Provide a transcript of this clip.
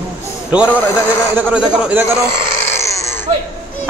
रुको रुको, इधर इधर इधर करो, इधर करो, इधर करो।